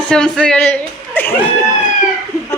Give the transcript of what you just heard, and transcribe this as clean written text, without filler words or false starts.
ആശംസകൾ.